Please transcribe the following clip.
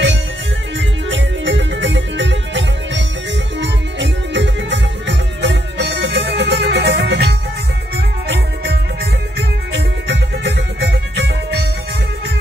(no speech)